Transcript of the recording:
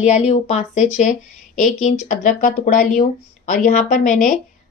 ली हूँ 5 से 6, 1 इंच अदरक का टुकड़ा ली हूँ और यहाँ पर मैंने